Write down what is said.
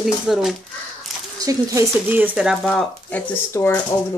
These little chicken quesadillas that I bought at the store over the